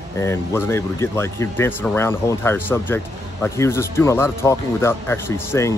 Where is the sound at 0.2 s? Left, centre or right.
Centre.